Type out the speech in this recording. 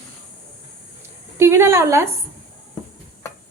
TV ना लावलास?